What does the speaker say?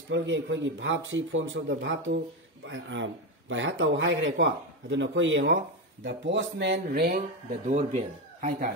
ꯒꯤ ꯑꯩꯈꯣꯏꯒꯤ verb three forms of the verb to by heart ꯇꯧ ꯍꯥꯏꯈ꯭ꯔꯦꯀꯣ꯫ ꯑꯗꯨꯅ ꯑꯩꯈꯣꯏ ꯌꯦꯡꯉꯣ, "The postman rang the doorbell" ꯍꯥꯏꯇꯥꯔꯦ꯫